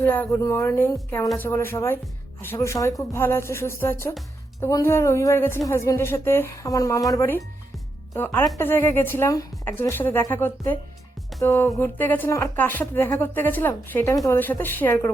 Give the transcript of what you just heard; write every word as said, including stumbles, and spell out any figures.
বন্ধুরা, good morning. কেমন আছো বলো সবাই? আশা করি সবাই খুব ভালো আছো, সুস্থ আছো। তো বন্ধুরা, রবিবার গেছিলাম হাজব্যান্ডের সাথে আমার মামার বাড়ি। তো আর একটা জায়গায় গেছিলাম একজনের সাথে দেখা করতে। তো ঘুরতে গেছিলাম, আর কার সাথে দেখা করতে গেছিলাম সেটা আমি তোমাদের সাথে শেয়ার করবো।